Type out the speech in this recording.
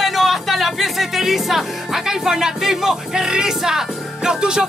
Bueno, hasta la piel se te eriza. Acá hay fanatismo, qué risa. Los tuyos.